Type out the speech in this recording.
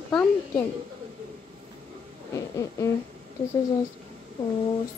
Pumpkin. This is oh.